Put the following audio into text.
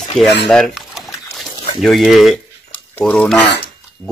के अंदर जो ये कोरोना।